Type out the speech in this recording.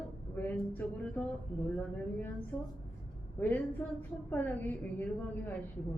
왼쪽으로 더 눌러내리면서 왼손 손바닥이 위로 가게 하시고.